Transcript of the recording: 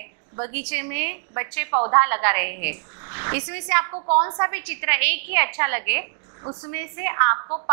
बगीचे में बच्चे पौधा लगा रहे हैं। इसमें से आपको कौन सा भी चित्र एक ही अच्छा लगे, उसमें से आपको।